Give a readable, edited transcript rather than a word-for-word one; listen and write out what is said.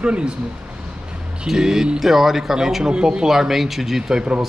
Sincronismo. Que teoricamente, no popularmente dito aí para